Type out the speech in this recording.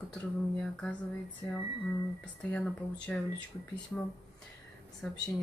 Которую вы мне оказываете. Постоянно получаю в личку письма, сообщения.